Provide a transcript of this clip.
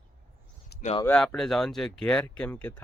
ને હવે આપણે જવાનું છે ઘેર, કેમ કે.